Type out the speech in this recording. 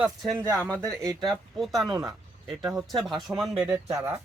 পাচ্ছেন যে আমাদের এটা পোতানো না, এটা হচ্ছে ভাসমান বেডের চারা।